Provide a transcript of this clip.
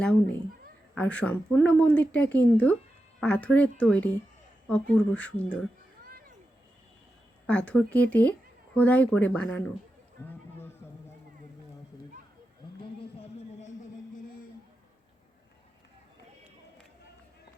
নেই। আর সম্পূর্ণ মন্দিরটা কিন্তু পাথরের তৈরি, অপূর্ব সুন্দর, পাথর কেটে খোদাই করে বানানো। मंदिर के सामने मोबाइल को बंद करें।